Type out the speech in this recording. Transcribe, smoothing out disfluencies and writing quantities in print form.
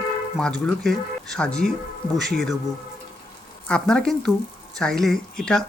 মাছগুলোকে সাজিয়ে বসিয়ে দেবো। আপনারা কিন্তু চাইলে এটা